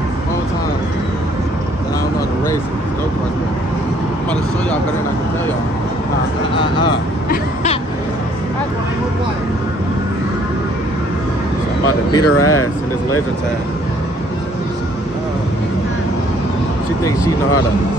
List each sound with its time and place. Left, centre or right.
6.6 s vehicle: centre
12.1 s speech: left